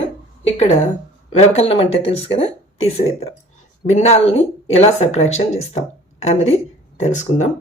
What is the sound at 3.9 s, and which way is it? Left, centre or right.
Speech, left.